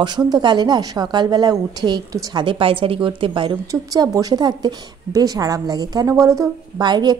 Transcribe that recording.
বসন্তকালে না সকালবেলা উঠে একটু ছাদে পায়চারি করতে, বাইরে চুপচাপ বসে থাকতে বেশ আরাম লাগে। কেন বলো তো? বাইরে।